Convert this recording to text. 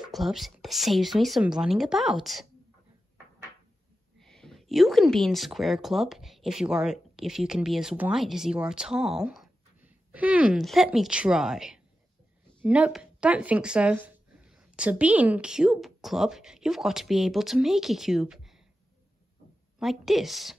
Clubs, this saves me some running about. You can be in Square Club if you can be as wide as you are tall. Let me try. Nope, don't think so. To be in Cube Club, you've got to be able to make a cube. Like this.